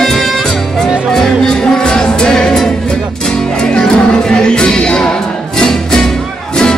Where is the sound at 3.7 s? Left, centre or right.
Left.